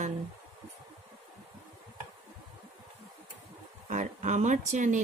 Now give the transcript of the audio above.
আর আমার চ্যানেল।